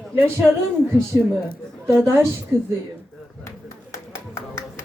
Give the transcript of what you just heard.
Yaşarım kışımı, dadaş kızıyım.